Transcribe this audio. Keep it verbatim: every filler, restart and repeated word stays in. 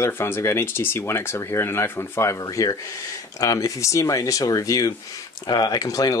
Other phones. I've got an H T C One X over here and an iPhone five over here. Um, if you've seen my initial review, uh, I complained a